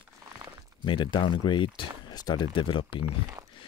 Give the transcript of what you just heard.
Made a downgrade, started developing.